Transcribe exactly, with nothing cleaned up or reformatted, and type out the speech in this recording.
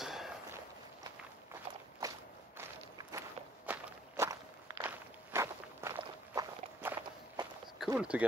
It's cool to get.